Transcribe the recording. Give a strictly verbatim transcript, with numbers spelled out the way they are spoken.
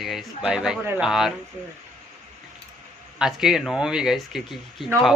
Guys, bye bye. আর আজকে নবমী guys, কে কি কি খাও?